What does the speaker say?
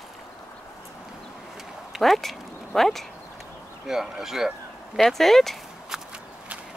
What? What? Yeah, that's it. That's it?